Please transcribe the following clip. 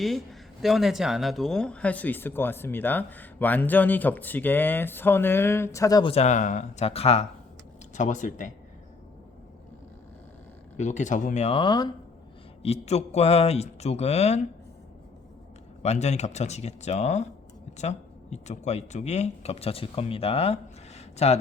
떼어내지 않아도 할 수 있을 것 같습니다. 완전히 겹치게 선을 찾아보자. 자, 가 접었을 때 이렇게 접으면 이쪽과 이쪽은 완전히 겹쳐지겠죠. 그렇죠? 이쪽과 이쪽이 겹쳐질 겁니다. 자,